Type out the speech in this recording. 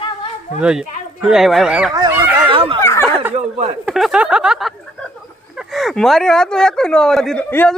જોઈએ. એ આવ્યા, આવ્યા, આવ્યા. મારી વાત એક ન આવવા દીધું. એ.